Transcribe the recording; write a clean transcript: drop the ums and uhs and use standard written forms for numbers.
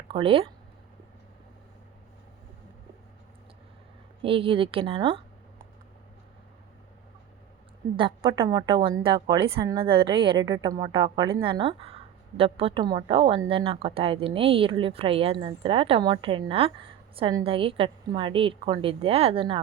ಮಾಡ್ಕೊಳ್ಳಿ. ಈಗ ಇದಕ್ಕೆ ನಾನು ದಪ್ಪ ಟೊಮೊಟೊ ಒಂದು ಹಾಕ್ಕೊಳ್ಳಿ, ಸಣ್ಣದಾದರೆ 2 ಟೊಮೊಟೊ ಹಾಕ್ಕೊಳ್ಳಿ. ನಾನು ದಪ್ಪ ಟೊಮೊಟೊ ಒಂದನ್ನು ಹಾಕೋತಾ ಇದ್ದೀನಿ. ಈರುಳ್ಳಿ ಫ್ರೈ ಆದ ನಂತರ ಟೊಮೊಟೊ ಹಣ್ಣನ್ನ ಸಣ್ಣದಾಗಿ ಕಟ್ ಮಾಡಿ ಇಟ್ಕೊಂಡಿದ್ದೆ, ಅದನ್ನು.